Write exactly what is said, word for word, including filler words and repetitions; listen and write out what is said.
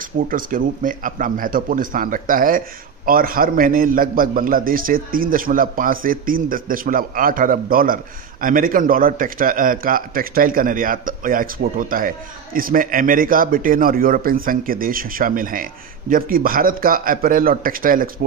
Exporters के रूप में अपना महत्वपूर्ण स्थान रखता है और हर महीने लगभग बांग्लादेश से तीन दशमलव पाँच से तीन दशमलव आठ अरब dollar American dollar textile का टेक्सटाइल का निर्यात या एक्सपोर्ट होता है। इसमें अमेरिका, ब्रिटेन और यूरोपियन संघ के देश शामिल हैं, जबकि भारत का अपैरल और टेक्सटाइल एक्सपोर्ट।